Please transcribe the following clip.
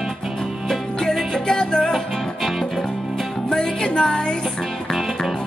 Get it together, make it nice.